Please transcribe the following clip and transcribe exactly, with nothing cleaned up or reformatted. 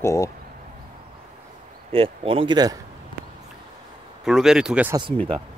예, 오는 길에 블루베리 두 개 샀습니다.